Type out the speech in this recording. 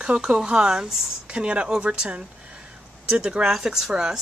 Coco Hans, Kenyetta Overton, did the graphics for us.